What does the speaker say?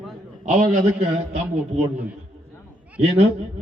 ಅವಾಗ ಅದಕ್ಕೆ ತಮ್ಮ ಒಪ್ಕೊಂಡಂತ ಏನು?